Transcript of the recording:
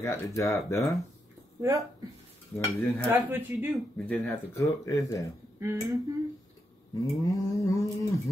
Got the job done. Yep. You know, you didn't have That's what you do. You didn't have to cook anything. Mm-hmm. Mm-hmm.